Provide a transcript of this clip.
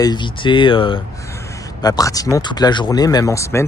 Éviter pratiquement toute la journée, même en semaine.